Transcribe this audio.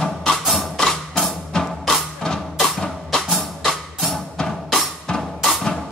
(no speech)